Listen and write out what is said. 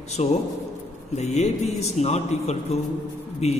So இந்த AB is not equal to BA.